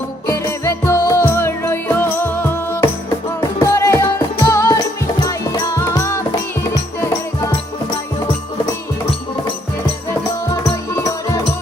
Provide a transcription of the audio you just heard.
বুকের ভেতর রইও, অন্তরে অন্তর মিশাইয়া পীরিতের গান গাইও তুমি। বুকের ভেতর রইও রে।